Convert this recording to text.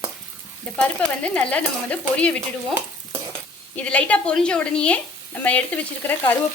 இந்த பருப்பை வந்து நல்லா நம்ம வந்து பொரிய விட்டுடுவோம். இது லைட்டாக பொரிஞ்ச உடனேயே நம்ம எடுத்து வச்சிருக்கிற.